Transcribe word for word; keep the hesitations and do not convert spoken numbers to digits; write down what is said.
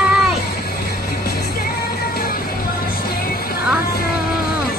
Awesome.